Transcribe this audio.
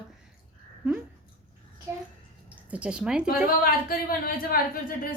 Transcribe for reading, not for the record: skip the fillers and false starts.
हं? तो चष्मा आहे तिथे. परवा वारकरी बनवायचं, वारकरीचा ड्रेस.